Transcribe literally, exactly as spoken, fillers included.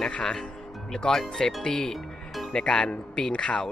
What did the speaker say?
นะคะ แล้วก็ safety ในการปีนเขา